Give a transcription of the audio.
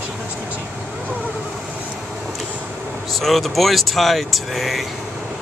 So the boys tied today.